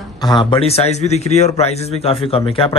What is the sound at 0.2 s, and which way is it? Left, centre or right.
A man's voice, centre.